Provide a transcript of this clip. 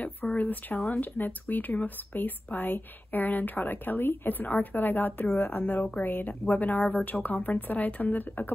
For this challenge, and it's We Dream of Space by Erin Entrada Kelly. It's an arc that I got through a middle grade webinar virtual conference that I attended a couple